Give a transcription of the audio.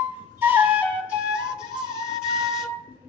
(no speech)